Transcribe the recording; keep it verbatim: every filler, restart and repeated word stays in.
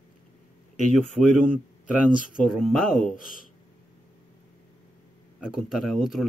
Ellos fueron transformados a contar a otros.